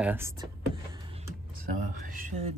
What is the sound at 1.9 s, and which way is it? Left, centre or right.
Speech, centre.